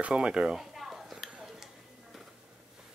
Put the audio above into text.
Careful, my girl.